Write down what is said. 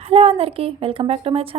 Hello అందరికీ, welcome back to my channel.